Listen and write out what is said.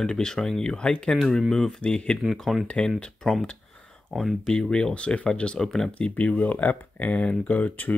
Going to be showing you how you can remove the hidden content prompt on BeReal. So if I just open up the BeReal app and go to